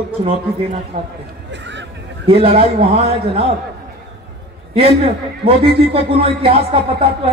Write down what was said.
चुनौती देना चाहते हैं। ये लड़ाई वहां है जनाब। ये मोदी जी को कोनो इतिहास का पता तो है।